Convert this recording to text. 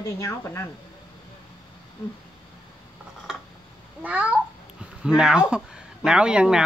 ได้ยาวปานนั้น หนาว หนาว หนาวยังหนา